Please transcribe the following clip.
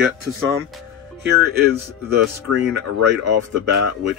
Get to some. Here is the screen right off the bat, which